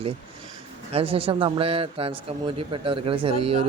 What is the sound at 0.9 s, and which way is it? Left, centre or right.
Speech, right.